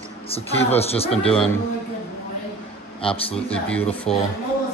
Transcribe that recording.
So Kiva's just been doing absolutely beautiful.